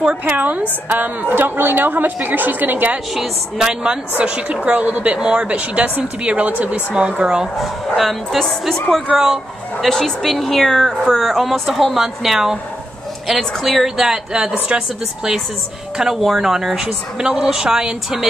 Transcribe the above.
4 pounds. Don't really know how much bigger she's going to get. She's 9 months, so she could grow a little bit more, but she does seem to be a relatively small girl. This poor girl, she's been here for almost a whole month now, and it's clear that the stress of this place is kind of worn on her. She's been a little shy and timid.